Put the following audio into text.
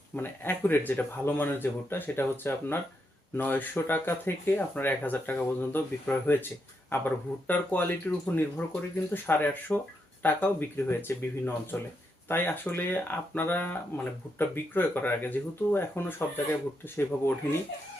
মানে অ্যাকুরেট যেটা ভালো মানের যে ভুট্টা, সেটা হচ্ছে আপনার 900 টাকা থেকে আপনার 1000 টাকা পর্যন্ত বিক্রয় হয়েছে। আবার ভুট্টার কোয়ালিটির উপর নির্ভর করে কিন্তু 850 টাকাও বিক্রি হয়েছে বিভিন্ন অঞ্চলে। তাই আসলে আপনারা মানে ভুট্টা বিক্রয় করার আগে, যেহেতু এখনো সব জায়গায় ভুট্টা সেভাবে ওঠেনি,